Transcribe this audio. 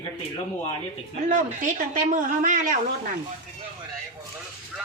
ก็ติดแล้วเมื่อวานนี้ติด มันเริ่มติดตั้งแต่มือเข้ามาแล้วรถนั่น